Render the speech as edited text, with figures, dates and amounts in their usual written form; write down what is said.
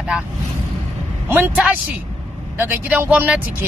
Mun tashi daga gidan gwamnati ke.